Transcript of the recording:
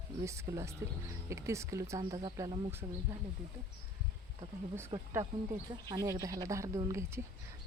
20 kilo असतील. एक 30 किलोचा अंदाज आपल्याला मूग सगळे झाले तिथं. तर आता हे भुसकट टाकून द्यायचं आणि एकदा ह्याला धार देऊन घ्यायची.